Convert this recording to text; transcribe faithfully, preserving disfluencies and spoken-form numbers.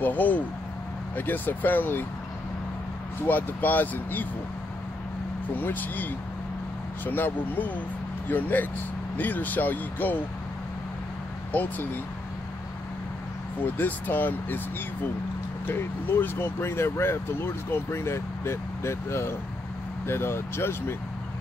Behold, against a family do I devise an evil, from which ye shall not remove your necks, neither shall ye go haughtily, for this time is evil. Okay, the Lord is gonna bring that wrath. The Lord is gonna bring that that that uh, that uh, judgment.